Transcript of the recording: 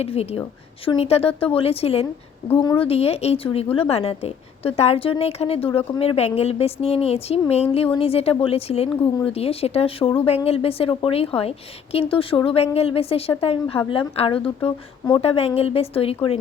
Video. Sunita Dutta বলেছিলেন ঘুঙরু দিয়ে এই চুড়িগুলো বানাতে, তো তার জন্য এখানে দু রকমের ব্যাঙ্গেল বেস নিয়ে নিয়েছি। মেইনলি উনি যেটা বলেছিলেন ঘুঙরু দিয়ে, সেটা সরু ব্যাঙ্গেল বেসের ওপরেই হয়, কিন্তু সরু ব্যাঙ্গেল বেসের সাথে আমি ভাবলাম আরও দুটো মোটা ব্যাঙ্গেল বেস তৈরি করে।